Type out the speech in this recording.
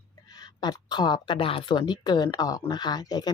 ตัดขอบกระดาษส่วนที่เกินออกนะคะใช้